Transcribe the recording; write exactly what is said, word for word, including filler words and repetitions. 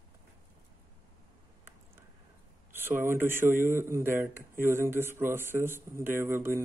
So I want to show you that using this process there will be